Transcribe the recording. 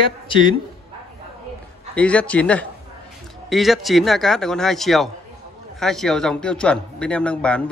IZ9 IZ9 đây. IZ9 AKH là con hai chiều. Hai chiều dòng tiêu chuẩn, bên em đang bán.